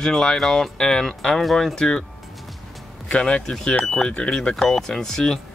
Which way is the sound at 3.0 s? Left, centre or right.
Centre.